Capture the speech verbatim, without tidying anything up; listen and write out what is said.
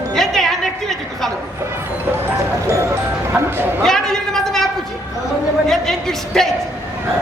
ಎಂತ ಯಾ ನೆಟ್ಟಿನ ಚಿಕ್ಕು ಸಾಲು. ಯಾನು ಇನ್ನು ಮತ್ತೆ ಹಾಕುಜಿ. ಎಂಕ್ ಇಷ್ಟ ಐತಿ.